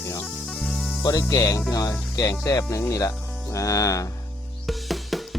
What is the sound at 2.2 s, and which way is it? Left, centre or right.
Speech, left.